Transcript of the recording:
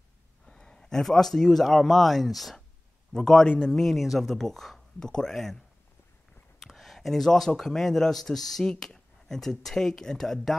And for us to use our minds regarding the meanings of the book, the Quran. And He's also commanded us to seek and to take and to adopt.